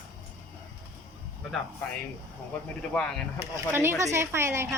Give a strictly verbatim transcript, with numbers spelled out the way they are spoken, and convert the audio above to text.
ระดับไฟผมก็ไม่รู้จะว่าไงนะครับ ตอนนี้เขาใช้ไฟอะไรคะ?